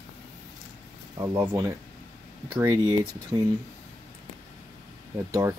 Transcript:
I love when it gradiates between that dark